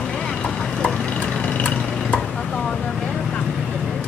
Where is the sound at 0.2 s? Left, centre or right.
Centre.